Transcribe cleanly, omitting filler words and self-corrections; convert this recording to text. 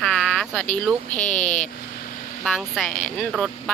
คะสวัสดีลูกเพจ บางแสนรถ